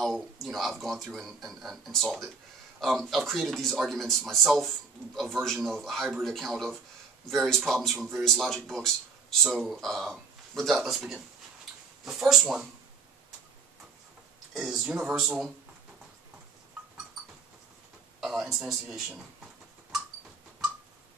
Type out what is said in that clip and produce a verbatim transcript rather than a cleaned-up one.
You know, I've gone through and, and, and solved it. Um, I've created these arguments myself, a version of a hybrid account of various problems from various logic books. So uh, with that, let's begin. The first one is universal uh, instantiation.